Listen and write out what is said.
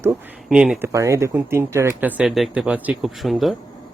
নিয়ে নিতে পারেন। এই দেখুন তিনটার একটা সেট দেখতে পাচ্ছি, খুব সুন্দর।